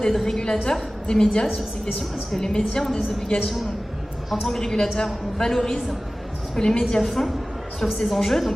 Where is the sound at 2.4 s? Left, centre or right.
Left.